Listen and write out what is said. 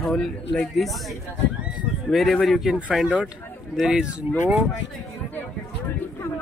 Hall like this, wherever you can find out, there is no.